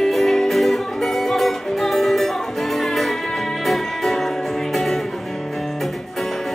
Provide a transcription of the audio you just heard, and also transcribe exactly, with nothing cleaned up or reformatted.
(no speech)